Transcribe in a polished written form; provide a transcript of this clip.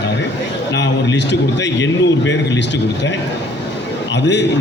நான் ஒரு லிஸ்ட்டு கொடுத்தேன், 800 பேருக்கு லிஸ்ட்டு கொடுத்தேன். அது.